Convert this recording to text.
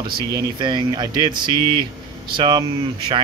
To see anything. I did see some shiny.